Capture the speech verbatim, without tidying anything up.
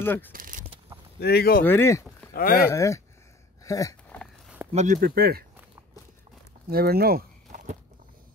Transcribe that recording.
Look. There you go. Ready? All right. Yeah, eh? Must be prepared. Never know.